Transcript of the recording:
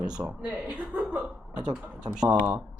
그래서 네. 아, 잠시.